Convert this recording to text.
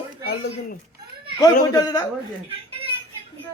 আর লোকজন কই পৌঁছাচ্ছে?